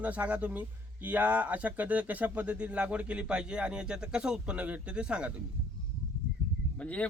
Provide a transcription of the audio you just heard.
सांगा तुम्ही की या अशा कशा पद्धतीने लागवड केली पाहिजे आणि याच्यात कसं उत्पन्न भेटते ते सांगा तुम्ही. म्हणजे.